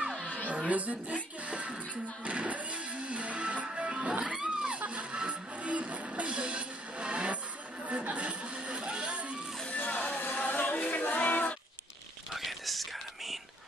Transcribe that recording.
Or is it this? Okay, this is kind of mean.